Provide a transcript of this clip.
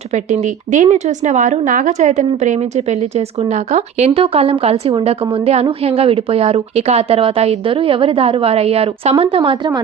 పెట్టింది. దీన్ని చూసిన వారు నాగ చైతన్యను ప్రేమించి పెళ్లి చేసుకున్నాక ఎంతో కాలం కలిసి ఉండకముందే అనూహ్యంగా విడిపోయారు. ఇక ఆ తర్వాత ఇద్దరు ఎవరి దారు వారయ్యారు. సమంత మాత్రం.